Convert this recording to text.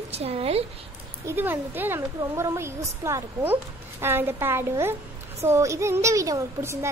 Channel. இது வந்துட்டு நம்மளுக்கு ரொம்ப ரொம்ப யூஸ்ஃபுல்லாக இருக்கும் இந்த பேடு. ஸோ இந்த வீடியோ உங்களுக்கு பிடிச்சிருந்தா.